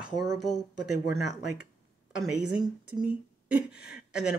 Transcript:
Horrible, but they were not like amazing to me. And then